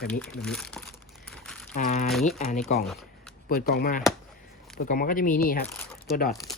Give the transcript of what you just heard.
แบบนี้แบบนี้ อย่างนี้ในกล่อง เปิดกล่องมา เปิดกล่องมาก็จะมีนี่ครับ ตัว dot.